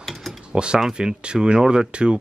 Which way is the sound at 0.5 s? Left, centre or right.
Right.